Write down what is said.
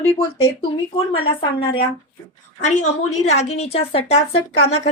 बोलते, तुम्ही कोण मला सांगणाऱ्या? आणि अमोली रागिणीच्या सटासट कानाखाली.